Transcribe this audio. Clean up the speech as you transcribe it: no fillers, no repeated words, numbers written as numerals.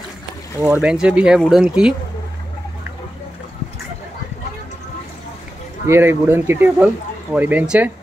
और बेंचें भी है वुडन की। ये रही वुडन की टेबल और ये बेंच है।